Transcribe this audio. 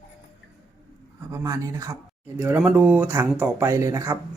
ประมาณนี้นะครับ เดี๋ยวเรามาดูถังต่อไปเลยนะครับ